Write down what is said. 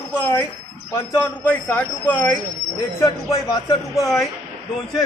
रुपये, 55 रुपये, 60 रुपये, 61 रुपये, 62 रुपये, 200.